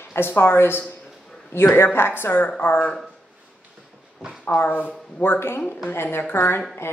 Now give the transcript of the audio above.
As far as your air packs are working and they're current.